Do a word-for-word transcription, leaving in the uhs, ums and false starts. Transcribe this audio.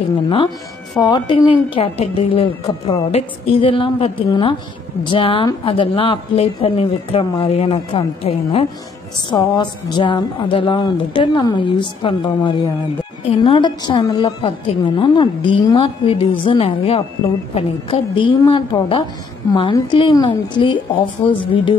பார்த்தீங்கன்னா forty nine கேட்டகரியில் இருக்க ப்ராடக்ட்ஸ். இதெல்லாம் பார்த்தீங்கன்னா ஜாம் அதெல்லாம் அப்ளை பண்ணி விற்கிற மாதிரியான container, sauce, jam அதெல்லாம் வந்துட்டு நம்ம யூஸ் பண்ணுற மாதிரியானது. என்னோட சேனலில் பார்த்தீங்கன்னா நான் டிமார்ட் வீடியோஸும் நிறைய அப்லோட் பண்ணியிருக்கேன். டிமார்ட்டோட monthly monthly offers video.